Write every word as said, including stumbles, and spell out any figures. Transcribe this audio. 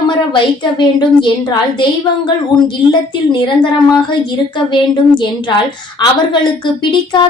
அமர வைக்க வேண்டும் என்றால், தெய்வங்கள் உன் இல்லத்தில் நிரந்தரமாக இருக்க வேண்டும் என்றால், அவர்களுக்கு பிடிக்காத.